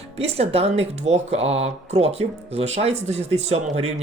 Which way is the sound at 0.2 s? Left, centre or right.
Right.